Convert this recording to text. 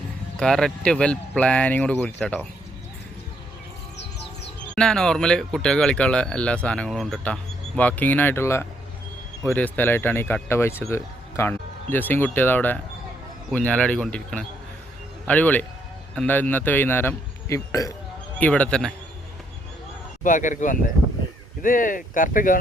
Correct well പ്ലാനിങ്ങോട് കൂടിയിട്ടോ. പിന്നെ normal കുട്ടികൾക്ക് കളിക്കാനുള്ള എല്ലാ സാധനങ്ങളും ഉണ്ട് കേട്ടോ. വാക്കിങ്ങിനായിട്ടുള്ള ഒരു സ്ഥലമായിട്ടാണ് ഈ കട്ട വഹിച്ചത് കാണുന്നത്. ജസീം കുട്ടിയത് അവിടെ ഊഞ്ഞാലാടിക്കൊണ്ടിരിക്കണത്. അടിപൊളി. എന്താ ഇന്നത്തെ വൈകുന്നേരം ഇവിടെ തന്നെ പാക്കർക്ക് വന്നേ. ഇത് കറക്റ്റ്.